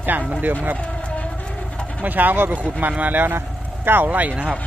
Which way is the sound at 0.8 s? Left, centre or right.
Left.